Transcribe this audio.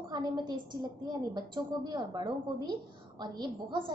खाने में टेस्टी लगती है, यानी बच्चों को भी और बड़ों को भी। और ये बहुत सारे।